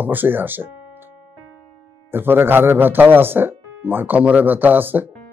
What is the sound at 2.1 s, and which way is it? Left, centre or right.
Speech, right.